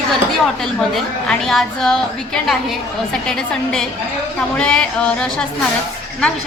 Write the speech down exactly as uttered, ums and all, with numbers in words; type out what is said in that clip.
गर्दी हॉटेलमध्ये आणि आज विकेंड आहे, सॅटर्डे संडे, त्यामुळे रश असणारच ना. विशाल?